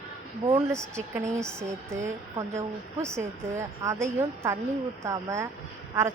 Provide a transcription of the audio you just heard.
Boneless சிக்கனையும் சேர்த்து கொஞ்சம் உப்பு சேர்த்து அதையும் தண்ணி ஊற்றாமல்.